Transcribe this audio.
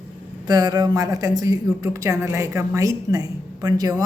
तर मला त्यांचं यूट्यूब चॅनल आहे का माहीत नाही, पण जेव्हा.